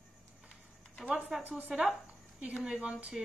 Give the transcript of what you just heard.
So once that's all set up, you can move on to